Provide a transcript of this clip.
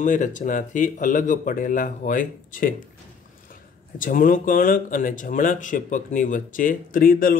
રચનાથી અલગ પડેલા હોય છે. જમણું કર્ણક અને જમણા ક્ષેપકની વચ્ચે ત્રિદલ.